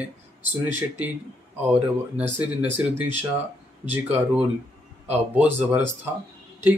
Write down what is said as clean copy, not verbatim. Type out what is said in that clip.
सुनील शेट्टी और नसीरुद्दीन शाह जी का रोल बहुत ज़बरदस्त था, ठीक।